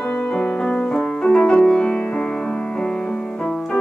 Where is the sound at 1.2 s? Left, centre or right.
Left.